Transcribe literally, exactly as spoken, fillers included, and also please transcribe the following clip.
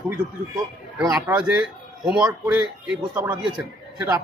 খুবই যুক্তিযুক্ত এবং আপনারা যে হোমওয়ার্ক করে এই প্রস্তাবনা দিয়েছেন সেটা।